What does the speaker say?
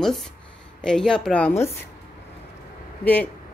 Yaprağımız ve